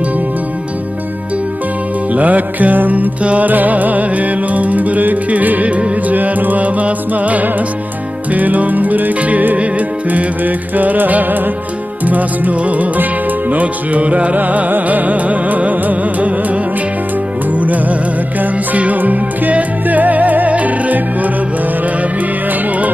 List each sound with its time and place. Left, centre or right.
2.1 s music: right
3.2 s music: right
3.4 s music: right